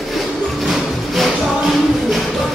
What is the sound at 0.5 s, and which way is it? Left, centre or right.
Music, centre.